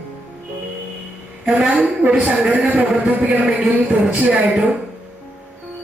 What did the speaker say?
എന്നാൽ ഒരു സംഘടന പ്രവർത്തിപ്പിക്കണമെങ്കിൽ തീർച്ചയായിട്ടും.